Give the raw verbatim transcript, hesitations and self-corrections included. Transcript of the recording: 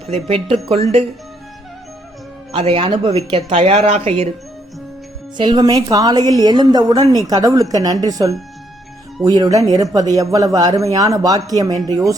அதை பெற்றுக்கொண்டு அதை அனுபவிக்க தயாராக இரு. செல்வமே, காலையில் எழுந்தவுடன் நீ கடவுளுக்கு நன்றி சொல். உயிருடன் இருப்பது எவ்வளவு அருமையான பாக்கியம் என்று யோசி.